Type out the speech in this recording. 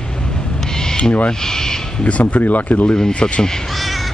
Anyway, I guess I'm pretty lucky to live in such an